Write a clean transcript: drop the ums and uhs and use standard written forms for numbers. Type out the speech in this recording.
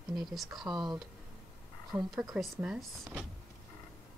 And it is called Home for Christmas.